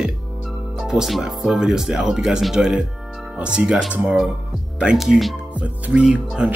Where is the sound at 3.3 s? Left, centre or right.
Centre.